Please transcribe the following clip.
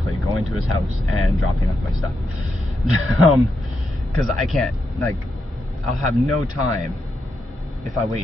Going to his house and dropping off my stuff. Because I can't, like, I'll have no time if I wait.